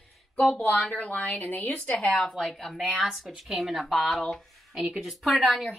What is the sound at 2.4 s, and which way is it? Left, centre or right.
Speech, centre.